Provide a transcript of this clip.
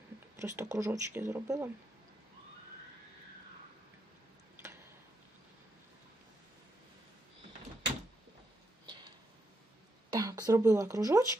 Просто кружочки зробила. Так, зробила кружочки.